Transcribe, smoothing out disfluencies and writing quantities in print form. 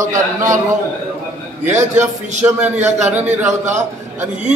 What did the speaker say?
रावता ना रॉंग. हे जे फिशरमॅन ह्या घरांनी रावता आनी ही.